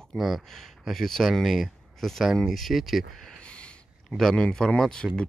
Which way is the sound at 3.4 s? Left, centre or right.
Left.